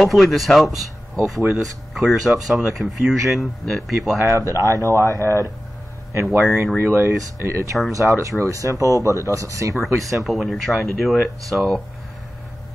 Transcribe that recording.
Hopefully this helps. Hopefully this clears up some of the confusion that people have that I know I had in wiring relays. It turns out it's really simple, but it doesn't seem really simple when you're trying to do it. So